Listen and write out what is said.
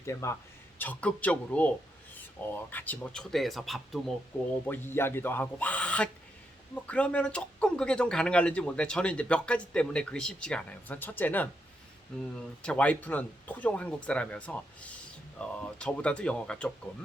이렇게 막 적극적으로 같이 뭐 초대해서 밥도 먹고 뭐 이야기도 하고 막 뭐 그러면은 조금 그게 좀 가능할는지 모르는데 저는 이제 몇 가지 때문에 그게 쉽지가 않아요. 우선 첫째는 제 와이프는 토종 한국 사람이어서 저보다도 영어가 조금.